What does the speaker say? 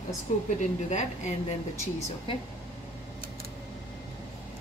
Scoop it into that, and then the cheese, okay?